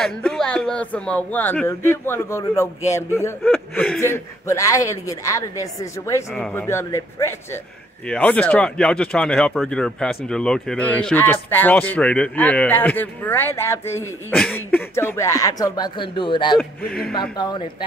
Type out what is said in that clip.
I knew I loved some Rwanda. Didn't want to go to no Gambia, but I had to get out of that situation. He put me under that pressure. Yeah, I was just trying. Yeah, I was just trying to help her get her passenger locator, and she was just frustrated. I found it right after he told me. I told him I couldn't do it. I went in my phone and found.